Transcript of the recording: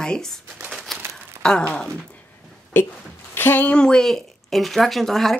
Nice. It came with instructions on how to